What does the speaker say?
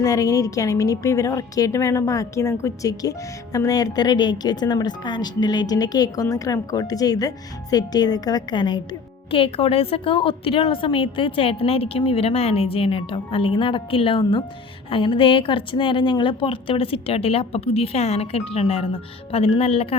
നേരം ഇങ്ങനെ ഇരിക്കുകയാണ്. ഇനിയിപ്പോൾ ഇവരെ ഉറക്കിയിട്ട് വേണം ബാക്കി നമുക്ക് ഉച്ചയ്ക്ക് നമ്മൾ നേരത്തെ റെഡിയാക്കി വെച്ച നമ്മുടെ സ്പാനിഷ് ഡിലൈറ്റിന്റെ കേക്കൊന്ന് ക്രം കോട്ട് ചെയ്ത് സെറ്റ് ചെയ്തൊക്കെ വെക്കാനായിട്ട്. കേക്ക് ഓർഡേഴ്സൊക്കെ ഒത്തിരി ഉള്ള സമയത്ത് ചേട്ടനായിരിക്കും ഇവരെ മാനേജ് ചെയ്യണം കേട്ടോ, അല്ലെങ്കിൽ നടക്കില്ല ഒന്നും. അങ്ങനെ ദേ കുറച്ച് നേരം ഞങ്ങൾ പുറത്തിവിടെ സിറ്റൗട്ടിൽ അപ്പം പുതിയ ഫാനൊക്കെ ഇട്ടിട്ടുണ്ടായിരുന്നു. അപ്പം അതിന് നല്ല